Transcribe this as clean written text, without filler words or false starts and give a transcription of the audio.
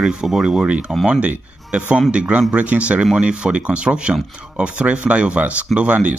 Sheriff Oborevwori on Monday performed the groundbreaking ceremony for the construction of three flyovers, cloverleafs,